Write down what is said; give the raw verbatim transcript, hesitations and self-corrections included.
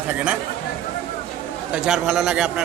থাকে না? তা যার ভালো লাগে আপনার।